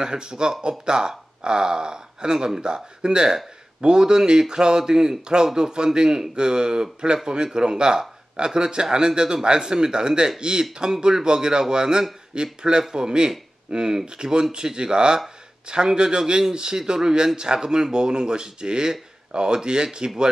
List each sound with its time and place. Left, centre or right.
0.0 s speech: right